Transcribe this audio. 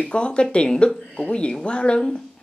Có cái tiền đức của quý vị quá lớn.